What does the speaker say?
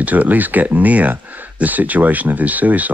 To at least get near the situation of his suicide.